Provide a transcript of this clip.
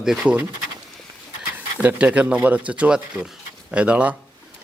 দেখুন, এটা ট্যাকের নম্বর হচ্ছে 74। এই দাঁড়া।